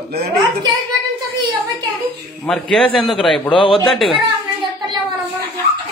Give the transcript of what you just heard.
లేదంటే మరి కేసు ఎందుకురా ఇప్పుడు? వద్దంటే.